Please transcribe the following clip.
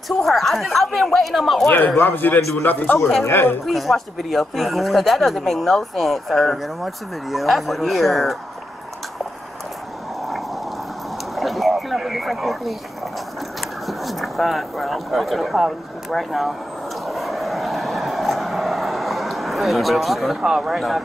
To her. I've been waiting on my order. Yeah, you obviously didn't do nothing to her. Okay, well, please watch the video, please, because that doesn't make no sense, sir. We're gonna watch the video. That's weird. Can I put this up here, please? Oh, God, bro. I'm gonna call these people right now. I'm gonna call right now.